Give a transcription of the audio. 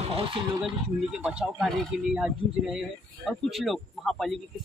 बहुत से लोग हैं जो चूनी के बचाव कार्य के लिए यहाँ जूझ रहे हैं और कुछ लोग महापालिका के।